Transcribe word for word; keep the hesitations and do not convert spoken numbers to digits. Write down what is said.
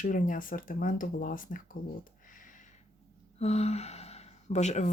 Розширення асортименту власних колод.